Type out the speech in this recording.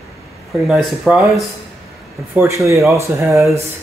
Pretty nice surprise. Unfortunately, it also has